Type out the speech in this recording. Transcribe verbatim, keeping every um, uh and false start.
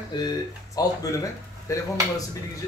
E, alt bölüme telefon numarası bilgi.